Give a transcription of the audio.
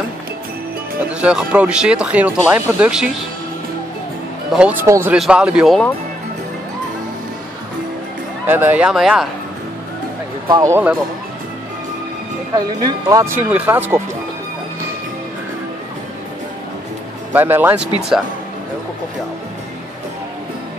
Het is geproduceerd door Gerard Tolijn Producties. De hoofdsponsor is Walibi Holland. En ja, nou ja. Kijk, hier paal hoor, let op. Ik ga jullie nu laten zien hoe je gratis koffie haalt. Bij Merlijn's Pizza. Heel veel koffie halen.